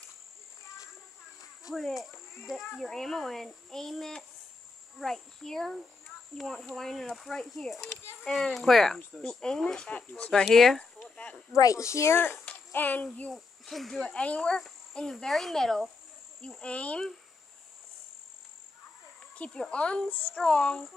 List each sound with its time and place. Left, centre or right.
1.7 s speech: centre
11.5 s speech: left
12.7 s a child's voice: left
13.3 s speech: centre
14.1 s speech: centre
19.3 s speech: centre